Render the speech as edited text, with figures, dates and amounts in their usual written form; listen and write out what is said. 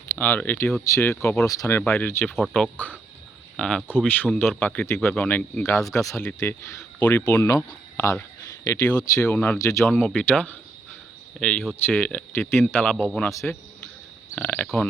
আর এটি হচ্ছে কবরস্থানের বাইরের যে ফটক, খুবই সুন্দর, প্রাকৃতিকভাবে অনেক গাছগাছালিতে পরিপূর্ণ। আর এটি হচ্ছে ওনার যে জন্মভিটা, এই হচ্ছে একটি তিনতলা ভবন আছে। এখন।